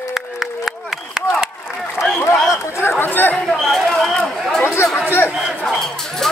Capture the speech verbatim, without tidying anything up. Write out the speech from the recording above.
こっちだこっちこっちだこっち。